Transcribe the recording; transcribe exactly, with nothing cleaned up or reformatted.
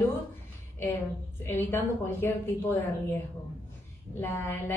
Eh, evitando cualquier tipo de riesgo. La, la